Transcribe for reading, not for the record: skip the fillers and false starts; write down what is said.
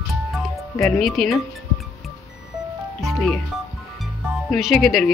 गर्मी थी ना इसलिए। नूशे किधर गई?